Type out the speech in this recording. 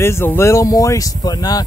It is a little moist, but not